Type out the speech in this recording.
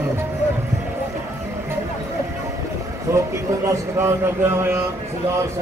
سو کیرتن دا ستکار کردیاں ہویا سردار۔